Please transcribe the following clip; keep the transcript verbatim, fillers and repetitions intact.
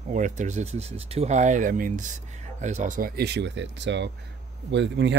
Or if the resistance is too high, that means there's also an issue with it. So with, when you have